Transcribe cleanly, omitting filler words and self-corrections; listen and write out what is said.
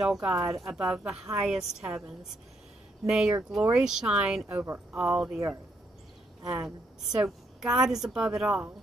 O God, above the highest heavens. May your glory shine over all the earth. So God is above it all.